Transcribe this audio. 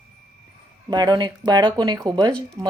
બાળકોને ખૂબ જ.